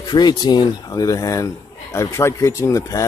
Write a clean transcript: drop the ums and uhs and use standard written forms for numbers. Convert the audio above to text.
Creatine, on the other hand, I've tried creatine in the past.